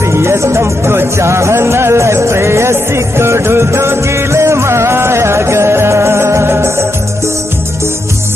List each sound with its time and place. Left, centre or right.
0.0 s music: right